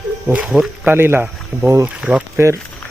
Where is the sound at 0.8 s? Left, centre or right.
Right.